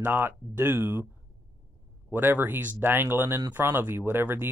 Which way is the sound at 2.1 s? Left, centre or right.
Right.